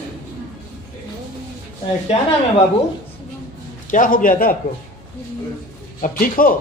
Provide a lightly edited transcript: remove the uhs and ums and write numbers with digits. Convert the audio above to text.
क्या नाम है बाबू? क्या हो गया था आपको? अब ठीक हो?